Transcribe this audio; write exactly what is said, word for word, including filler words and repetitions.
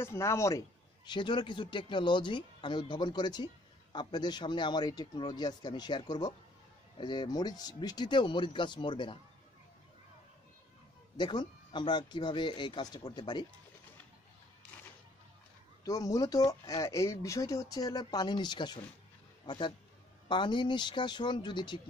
না মরে সেজন্য কিছু টেকনোলজি আমি উদ্ভাবন করেছি। আপনাদের সামনে আমার এই টেকনোলজি আজকে আমি শেয়ার করব। এই যে মরিচ, বৃষ্টিতেও মরিচ গাছ মরবে না। দেখুন আমরা কিভাবে এই কাজটা করতে পারি। তো মূলত এই বিষয়টি হচ্ছে হলো পানি নিষ্কাশন, অর্থাৎ পানি নিষ্কাশন যদি ঠিক